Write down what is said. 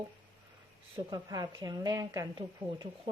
สุขภาพแข็งแรงกันทุกผู้ทุกคน